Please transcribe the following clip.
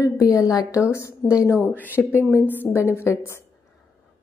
BL actors, they know shipping means benefits.